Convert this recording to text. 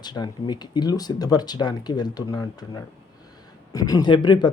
మీకు ఇల్లు సిద్ధపరచడానికి వెళ్తున్నా అంటున్నాడు. హెబ్రీ.